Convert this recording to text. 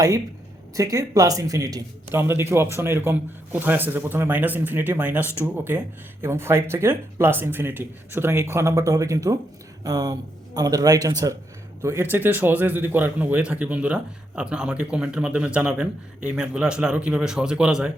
5 থেকে plus infinity. তো আমরা দেখি অপশনে এরকম কোথায় আছে যে প্রথমে minus infinity, -2, ওকে, এবং 5 থেকে প্লাস ইনফিনিটি। সুতরাং এই খ নাম্বারটা হবে কিন্তু আমাদের রাইট অ্যান্সার। তো এর চাইতে সহজে যদি করার কোনো ওয়ে থাকে বন্ধুরা, আপনার আমাকে কমেন্টের মাধ্যমে জানাবেন এই ম্যাথগুলো আসলে আরও কীভাবে সহজে করা যায়।